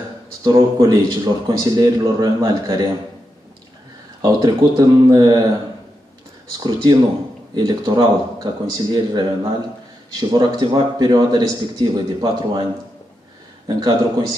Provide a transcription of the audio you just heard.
Tuturor colegilor, consilierilor raionali care au trecut în scrutinul electoral ca consilieri raionali și vor activa perioada respectivă de 4 ani în cadrul.